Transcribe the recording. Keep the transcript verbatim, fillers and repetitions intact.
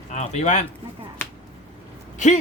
อ้าวตีแว่น หน้ากาก ขี้